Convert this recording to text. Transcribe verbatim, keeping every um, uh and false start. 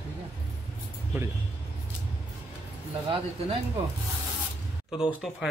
ठीक है, बढ़िया लगा देते ना इनको। तो दोस्तों।